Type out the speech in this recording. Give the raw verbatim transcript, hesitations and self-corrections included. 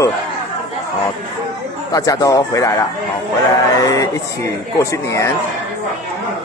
哦，大家都回来了，好，回来一起过新年。